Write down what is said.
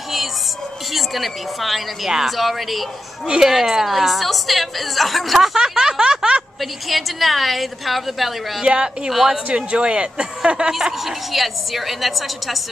He's gonna be fine. I mean, he's already relaxing. He's still stiff. His arms are straight out, but he can't deny the power of the belly rub. Yeah, he wants to enjoy it. He has zero, and that's such a testament.